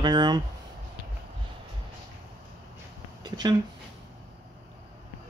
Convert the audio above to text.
Living room, kitchen.